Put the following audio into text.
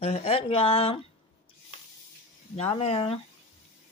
Eat lang. Yummy.